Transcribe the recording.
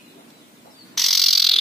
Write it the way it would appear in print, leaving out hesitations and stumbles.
(no speech)